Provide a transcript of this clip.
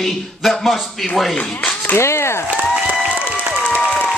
That must be waged. Yeah.